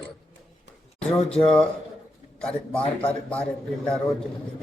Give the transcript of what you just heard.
રોજ તારીખ 12 એપ્રિલના રોજ.